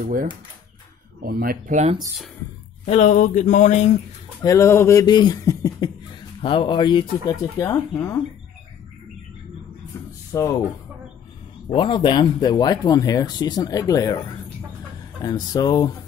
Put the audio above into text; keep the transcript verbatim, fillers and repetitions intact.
Everywhere on my plants. Hello, good morning. Hello, baby. How are you, Chica Chica? Huh? So, one of them, the white one here, she's an egg layer. And so